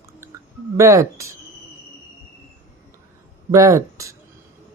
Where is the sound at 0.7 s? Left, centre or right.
Centre.